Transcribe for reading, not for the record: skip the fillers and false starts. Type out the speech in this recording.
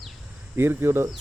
இயற்கையோட.